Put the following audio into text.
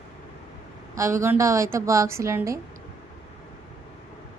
అవి కూడా అవైతే బాక్సులు అండి.